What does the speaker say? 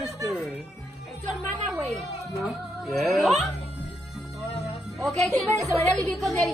Sister. Es tu hermana, güey. No. Yeah. ¿No? Ok, Kimberly se va a ir a vivir con él.